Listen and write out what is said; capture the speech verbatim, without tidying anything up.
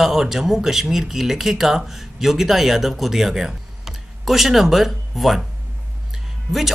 और जम्मू कश्मीर की लेखिका योगिता यादव को दिया गया। Question number one, which